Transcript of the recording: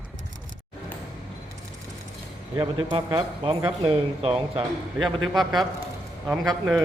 ขออนุญาตบันทึกภาพครับพร้อมครับ1 2 3ขออนุญาตบันทึกภาพครับพร้อมครับ1